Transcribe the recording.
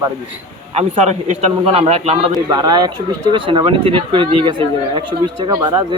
বাড়ি দিচ্ছি। আমি স্যার স্ট্যান্ড মনে করেন আমরা একলা আমরা এই ভাড়া 120 টাকা সেনাবাহিনীতে রেট করে দিয়ে গেছে, এই জায়গায় 120 টাকা ভাড়া। যে।